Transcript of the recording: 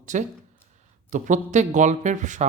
হচ্ছে। তো প্রত্যেক গল্পের।